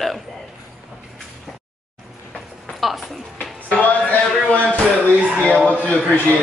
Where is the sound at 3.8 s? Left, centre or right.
Left.